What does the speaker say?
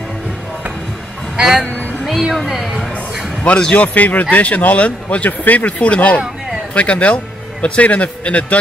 And mayonnaise. What is your favorite dish in Holland? What's your favorite food in Holland? Frikandel? But say it in a Dutch.